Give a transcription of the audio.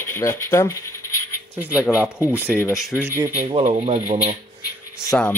vettem. Ez legalább 20 éves füstgép, még valahol megvan a szám.